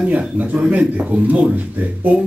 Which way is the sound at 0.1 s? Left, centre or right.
Right.